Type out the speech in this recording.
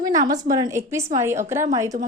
तुम्ही नामस्मरण 21 माळी, 11 माळी तुम्हाला.